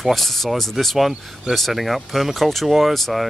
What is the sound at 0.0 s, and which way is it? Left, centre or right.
Speech, centre.